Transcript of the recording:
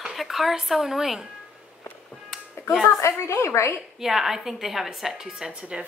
That car is so annoying. It goes off every day, right? Yeah, I think they have it set too sensitive.